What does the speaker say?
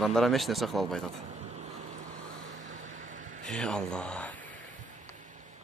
Жарандар эч нерсе кыла албай атат. Э, Алла.